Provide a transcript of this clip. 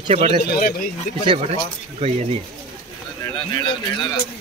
पीछे बढ़ रहे, पीछे बढ़ रहे, कोई ये नहीं है।